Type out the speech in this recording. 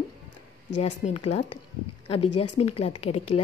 Jasmine cloth. அப்படி jasmine cloth கிடைக்கல.